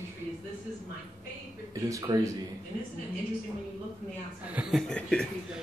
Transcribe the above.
This is my favorite. It is crazy. And isn't it interesting when you look from the outside, it looks like the tree.